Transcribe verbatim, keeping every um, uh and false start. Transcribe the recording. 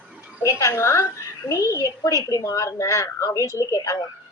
கேட்டாங்களாம், நீ எப்படி இப்படி மாறின அப்படின்னு சொல்லி கேட்டாங்களாம்.